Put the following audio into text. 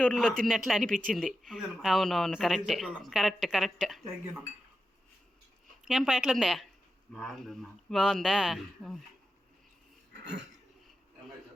ఊర్లో తిన్నట్లు అనిపించింది. అవునవును, కరెక్టే, correct correct. Thank you. ఏం పా, ఎట్లుందే? బాగుందా?